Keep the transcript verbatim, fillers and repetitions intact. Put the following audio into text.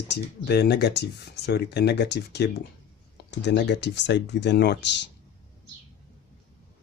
The negative, sorry, the negative cable to the negative side with the notch.